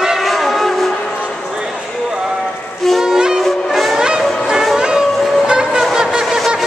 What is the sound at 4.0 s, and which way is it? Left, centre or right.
Music, centre.